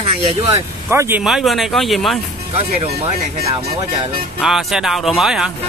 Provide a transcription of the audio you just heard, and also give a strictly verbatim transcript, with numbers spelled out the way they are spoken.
Hàng về chú ơi. Có gì mới bữa nay, có gì mới? Có xe đồ mới này, xe đào mới quá trời luôn. À, xe đào đồ mới hả?